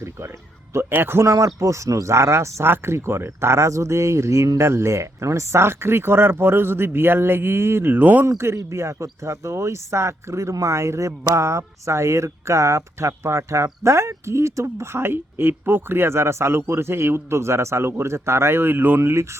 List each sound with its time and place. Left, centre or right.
0.0 s speech: right
1.2 s speech: right
8.5 s speech: right